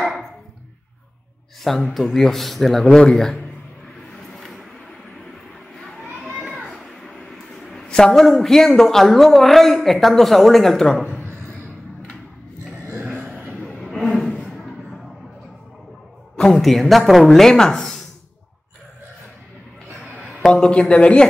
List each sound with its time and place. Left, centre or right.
1.6 s speech: centre
4.2 s vehicle: centre
6.4 s speech: centre
13.7 s a sound: centre
16.3 s a man's voice: centre
16.6 s speech: centre
20.4 s speech: centre